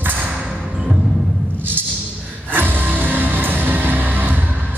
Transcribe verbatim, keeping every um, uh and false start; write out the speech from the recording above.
(no speech)